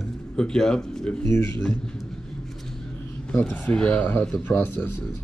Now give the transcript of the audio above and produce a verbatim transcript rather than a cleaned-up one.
Hook you up. If Usually. I have to figure out how the process is.